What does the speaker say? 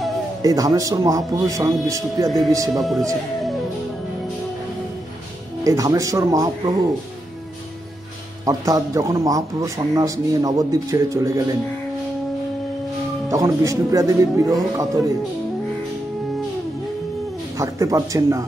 এই ধামেশ্বর মহাপ্রভু স্বয়ং বিষ্ণুপ্রিয়া দেবীর সেবা করেছেন। এই ধামেশ্বর মহাপ্রভু অর্থাৎ যখন মহাপ্রভু সন্ন্যাস নিয়ে নবদ্বীপ ছেড়ে চলে গেলেন, তখন বিষ্ণুপ্রিয়া দেবীর বিরহ কাতরে থাকতে পারছেন না।